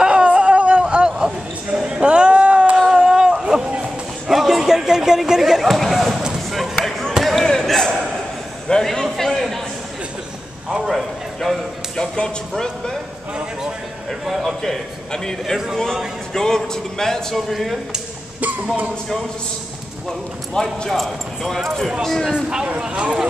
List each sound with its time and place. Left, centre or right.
0.0 s a sound: right; by 6.2 s centre
6.5 s basketball bounce: centre
8.6 s a sound: centre
10.7 s a sound: centre
12.0 s speech: centre
14.6 s speech: centre
15.5 s speech: centre
16.3 s speech: centre
20.5 s speech: centre
20.9 s speech: centre
22.7 s speech: centre